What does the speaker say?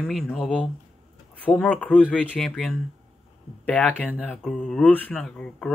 Jamie Noble, former Cruiserweight champion, back in the Grushna.